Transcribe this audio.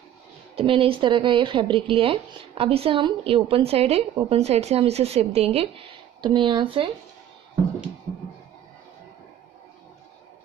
तो मैंने इस तरह का ये फैब्रिक लिया है। अब इसे हम, ये ओपन साइड है, ओपन साइड से हम इसे शेप देंगे। तो मैं यहाँ से